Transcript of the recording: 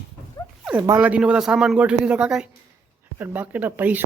બાલાજીનો બધા સામાન ગોઠવી દીધો કાકાએ, અને બાકીના પૈસા.